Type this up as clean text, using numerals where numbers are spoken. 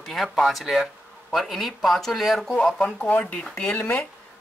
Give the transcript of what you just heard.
होती हैं 5 लेयर, और इन्हीं पांचों लेयर को अपन को और डिटेल में।